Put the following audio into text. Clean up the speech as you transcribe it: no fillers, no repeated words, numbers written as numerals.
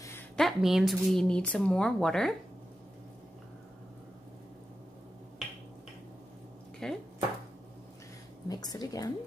That means we need some more water. Okay, mix it again.